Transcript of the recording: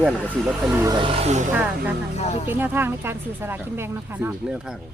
อนก็ซื้อลอตเตอรี่ไว้จักคู่สอง ค่ะก็ให้เอาไปเป็นแนวทางในการซื้อสลากกินแบ่งเนาะค่ะ ซื้อ เนาะ แนวทาง